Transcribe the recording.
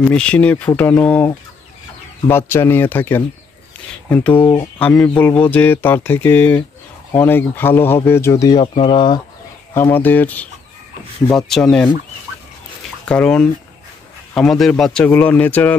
মেশিনে ফুটানো বাচ্চা নিয়ে থাকেন, কিন্তু আমি বলবো যে তার থেকে অনেক ভালো হবে যদি আপনারা আমাদের বাচ্চা নেন, কারণ আমাদের বাচ্চাগুলো ন্যাচারাল।